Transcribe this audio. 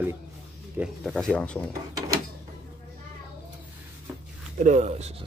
Oke, kita kasih langsung. Aduh, susah.